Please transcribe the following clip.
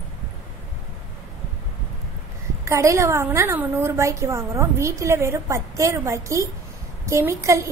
கடையில் வாங்கினா நம்ம 100 ரூபாய்க்கு வாங்குகிறோம். வீட்டில் வெறும் 10 ரூபாய்க்கு கெமிக்கல்.